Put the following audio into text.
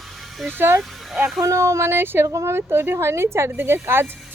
Resort এখনও মানে সেরকমভাবে তৈরি হয়নি, চারিদিকে কাজ।